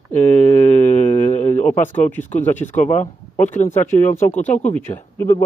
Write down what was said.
Opaska zaciskowa, odkręcacie ją całkowicie. Gdyby była